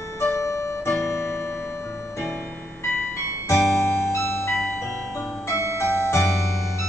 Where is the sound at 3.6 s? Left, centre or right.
Left.